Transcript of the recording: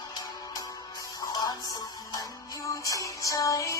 ความสุขมันอยู่ที่ใจ